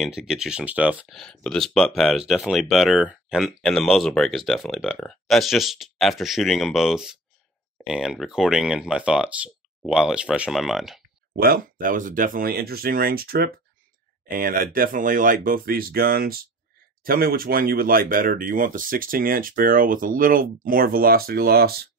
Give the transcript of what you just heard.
And to get you some stuff, but this butt pad is definitely better, and the muzzle brake is definitely better. That's just after shooting them both and recording and my thoughts while it's fresh in my mind. Well, that was a definitely interesting range trip, and I definitely like both these guns. Tell me which one you would like better. Do you want the 16-inch barrel with a little more velocity loss?